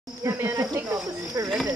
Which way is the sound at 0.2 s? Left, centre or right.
Right.